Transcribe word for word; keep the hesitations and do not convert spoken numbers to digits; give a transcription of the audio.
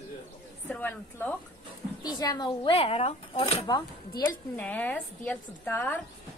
سروال مطلوق، بيجامه واعرة ورطبه ديال النعاس ديال الدار.